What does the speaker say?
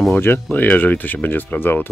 Samochodzie. No i jeżeli to się będzie sprawdzało, to